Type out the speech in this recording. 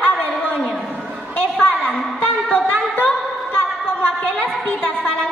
A vergoña. E falan tanto, tanto, como aquelas pitas falan.